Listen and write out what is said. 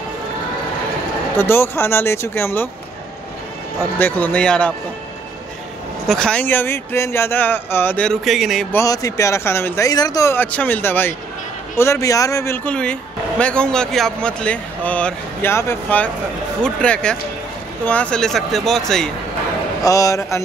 तो दो खाना ले चुके हैं हम लोग, और देख लो नहीं आ रहा आपका। तो खाएंगे अभी, ट्रेन ज़्यादा देर रुकेगी नहीं। बहुत ही प्यारा खाना मिलता है इधर, तो अच्छा मिलता है भाई। उधर बिहार में बिल्कुल भी मैं कहूँगा कि आप मत लें। और यहाँ पे फूड ट्रैक है तो वहाँ से ले सकते हैं, बहुत सही है। और।